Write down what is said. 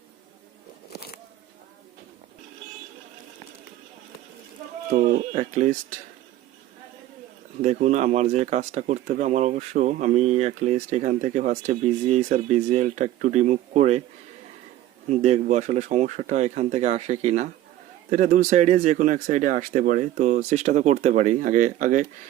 তো অ্যাটলিস্ট দেখুন আমার যে কাজটা করতে হবে, আমার অবশ্য আমি অ্যাটলিস্ট এখান থেকে ফার্স্টে বিজিএইচ আর বিজিএলটা একটু রিমুভ করে দেখবো আসলে সমস্যাটা এখান থেকে আসে কি না। তো এটা দু সাইডে যে কোনো এক সাইডে আসতে পারে, তো চেষ্টা তো করতে পারি। আগে আগে।